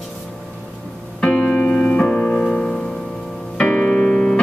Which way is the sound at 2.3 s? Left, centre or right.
Centre.